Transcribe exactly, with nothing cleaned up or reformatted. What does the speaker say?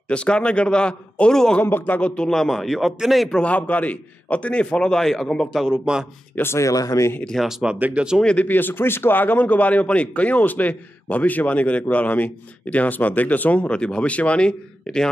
त्यस कारणले गर्दा अरू अगमवक्ताको तुलनामा यो अति नै प्रभावकारी, अति नै फलदायी अगमवक्ताको रूपमा यशैयालाई हामी इतिहासमा देख्दछौँ। यद्यपि येशू ख्रीष्टको आगमनको बारेमा पनि कैयौँ उसले भविष्यवाणी गरेको कुराहरू हामी इतिहासमा देख्दछौँ र त्यो भविष्यवाणी इतिहास।